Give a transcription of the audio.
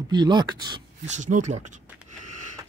Be locked. This is not locked.